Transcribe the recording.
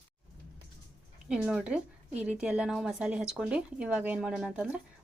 ಇಲ್ಲಿ ನೋಡಿರಿ, ಈ ರೀತಿ ಎಲ್ಲ ನಾವು ಮಸಾಲೆ ಹಚ್ಕೊಂಡು ಇವಾಗ ಏನು ಮಾಡೋಣ ಅಂತಂದ್ರೆ.